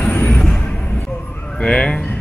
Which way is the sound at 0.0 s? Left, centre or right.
Left.